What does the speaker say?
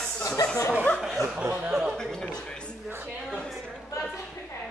Channeling her. That's okay.